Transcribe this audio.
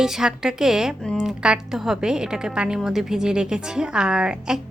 এই শাকটাকে কাটতে হবে, এটাকে পানির মধ্যে ভিজিয়ে রেখেছি। আর এক